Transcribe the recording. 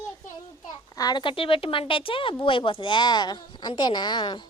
ఆడ కట్టెలు పెట్టి మంట అయితే బువ్వ అయిపోతుందా? అంతేనా?